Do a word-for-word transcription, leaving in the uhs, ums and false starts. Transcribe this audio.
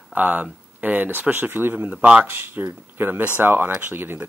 Um, and especially if you leave them in the box, you're gonna miss out on actually getting the